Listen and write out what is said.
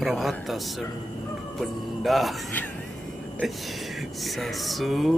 ପ୍ରଭାତ ପଣ୍ଡା ଶାଶୁ।